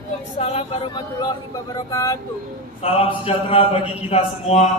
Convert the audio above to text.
Waalaikumsalam warahmatullahi wabarakatuh. Salam sejahtera bagi kita semua.